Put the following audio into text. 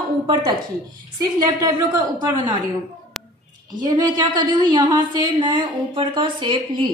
ऊपर तक ही, सिर्फ लेफ्ट आईब्रो का ऊपर बना रही हूँ। ये मैं क्या कर रही हूँ, यहाँ से मैं ऊपर का शेप ली।